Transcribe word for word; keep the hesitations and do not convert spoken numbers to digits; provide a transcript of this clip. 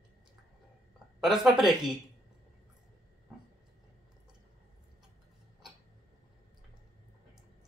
Oraz papryki.